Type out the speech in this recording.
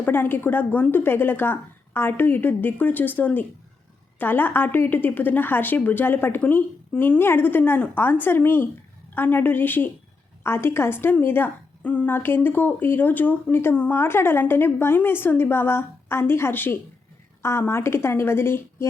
చెప్పడానికి కూడా గొంతు పెగలక అటు ఇటు దిక్కులు చూస్తోంది. తల అటు ఇటు తిప్పుతున్న హర్షి భుజాలు పట్టుకుని, నిన్నే అడుగుతున్నాను, ఆన్సర్ మీ అన్నాడు రిషి. అతి కష్టం మీద, నాకెందుకో ఈరోజు నీతో మాట్లాడాలంటేనే భయం వేస్తుంది బావా అంది హర్షి. ఆ మాటకి తనని వదిలి.